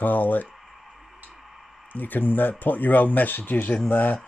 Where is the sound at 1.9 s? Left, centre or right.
Left.